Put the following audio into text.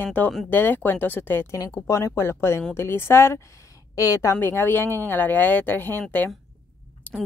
De descuento. Si ustedes tienen cupones, pues los pueden utilizar. También habían en el área de detergente.